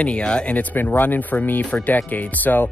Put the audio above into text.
And it's been running for me for decades. So